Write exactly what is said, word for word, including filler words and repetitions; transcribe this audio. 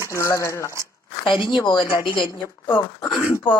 വെള്ളം കരിഞ്ഞു പോകല്ല, അടി കരിഞ്ഞു പോ.